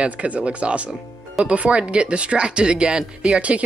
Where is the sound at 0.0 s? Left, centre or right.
Right.